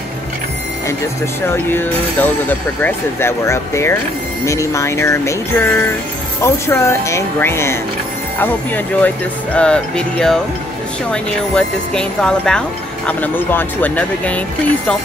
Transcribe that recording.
And just to show you, those are the progressives that were up there. Mini, minor, major, ultra, and grand. I hope you enjoyed this video, just showing you what this game's all about. I'm going to move on to another game. Please don't